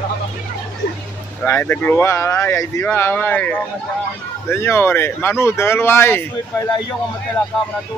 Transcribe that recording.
La gente clubada ahí, activada ahí. Señores, Manute, velo ahí. Yo voy a meter la cámara tú.